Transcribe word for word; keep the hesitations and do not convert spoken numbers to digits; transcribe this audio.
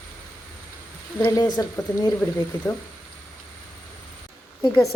ಇದರಲ್ಲಿ ಸ್ವಲ್ಪ ಹೊತ್ತು ನೀರು ಬಿಡಬೇಕಿದು. ಈಗ.